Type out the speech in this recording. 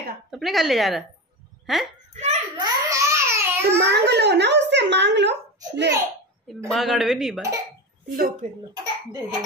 तो अपने घर ले जा रहा है। तो मांग लो ना उससे, मांग लो, ले। मांगड़ भी नहीं बात। लो फिर लो, दे दो।